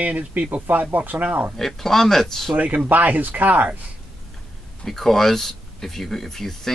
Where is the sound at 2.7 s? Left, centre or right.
Right.